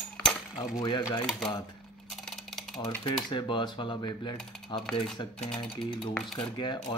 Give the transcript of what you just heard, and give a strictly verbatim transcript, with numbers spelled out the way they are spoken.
अब हो गया गाइस बात, और फिर से बर्स्ट वाला बेब्लेड आप देख सकते हैं कि लूज़ कर गया है। और।